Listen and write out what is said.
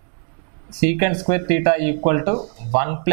Secant square theta equal to 1.